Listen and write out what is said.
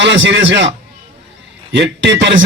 చాలా సీరియస్ గా ఎట్టి పరిస్థితి.